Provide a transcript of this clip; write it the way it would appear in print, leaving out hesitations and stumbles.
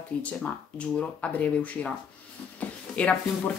Ma giuro, a breve uscirà. Era più importante.